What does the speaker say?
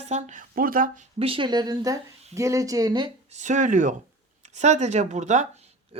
Burada bir şeylerin de geleceğini söylüyor. Sadece burada.